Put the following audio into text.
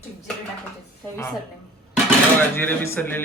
जिरे टाकायचे, ते विसरले मी. बघा, जिरे विसरलेले.